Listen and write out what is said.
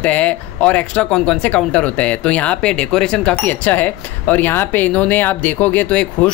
हैं और एक्स्ट्रा कौन कौन से काउंटर होते हैं। तो यहाँ पे डेकोरेशन काफ़ी अच्छा है और यहाँ पे इन्होंने आप देखोगे तो एक होश।